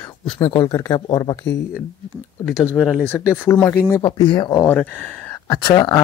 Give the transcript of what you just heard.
उसमें कॉल करके आप और बाकी डिटेल्स वगैरह ले सकते हैं। फुल मार्किंग में पपी है और अच्छा।